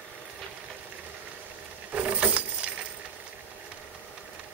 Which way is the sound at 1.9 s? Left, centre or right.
Right.